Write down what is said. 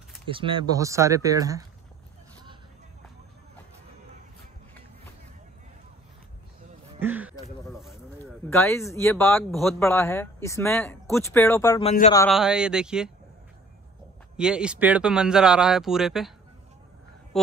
इसमें बहुत सारे पेड़ हैं। गाइस ये बाग बहुत बड़ा है, इसमें कुछ पेड़ों पर मंजर आ रहा है। ये देखिए, ये इस पेड़ पे मंजर आ रहा है पूरे पे।